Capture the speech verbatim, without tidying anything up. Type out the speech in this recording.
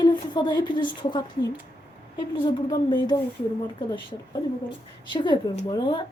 Gelin FIFA'da hepinizi tokatlayayım. Hepinize buradan meydan okuyorum arkadaşlar. Hadi bakalım. Şaka yapıyorum bu arada.